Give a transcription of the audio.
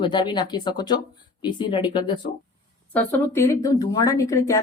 વધારે બી નાખી શકો છો. પીસી રેડી કરી દઈશું. સરસોનું તેલ એકદમ ધુમાડા નીકળે ત્યાં.